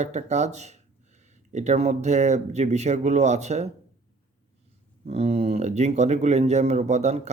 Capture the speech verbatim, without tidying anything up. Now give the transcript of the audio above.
একটা কাজ। এটার মধ্যে যে বিষয়গুলো আছে, জিঙ্ক অনেকগুলো এনজাইমের উপাদান।